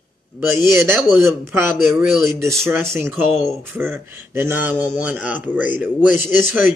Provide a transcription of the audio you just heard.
But yeah, that was probably a really distressing call for the 911 operator, which is her